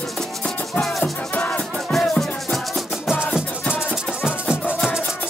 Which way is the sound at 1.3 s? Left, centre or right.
Left.